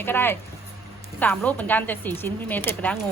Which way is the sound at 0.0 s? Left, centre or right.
Centre.